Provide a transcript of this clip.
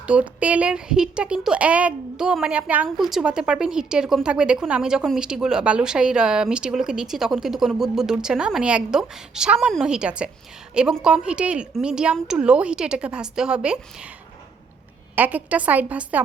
তো তেলের হিটটা কিন্তু একদম মানে আপনি আঙ্গুল চুবাতে পারবেন, হিটটা এরকম থাকবে। দেখুন আমি যখন মিষ্টিগুলো বালুশাহীর মিষ্টিগুলোকে দিচ্ছি তখন কিন্তু কোনো বুদবুদ উঠছে না, মানে একদম সামান্য হিট আছে এবং কম হিটে, medium to low হিটে এটাকে ভাজতে হবে। এক একটা সাইড ভাজতে।